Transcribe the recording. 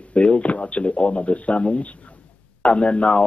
Failed to actually honor the summons. And then now